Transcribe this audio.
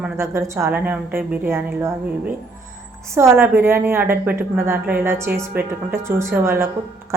మన దగ్గర చాలానే ఉంటాయి బిర్యానీలు అవి ఇవి. సో అలా బిర్యానీ ఆర్డర్ పెట్టుకున్న దాంట్లో ఇలా చేసి పెట్టుకుంటే చూసే వాళ్ళకు.